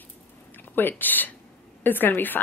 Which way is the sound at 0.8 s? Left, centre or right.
Left.